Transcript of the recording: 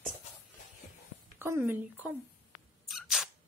Komm, Millie, komm.